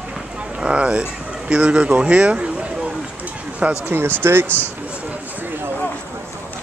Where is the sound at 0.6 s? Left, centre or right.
Right.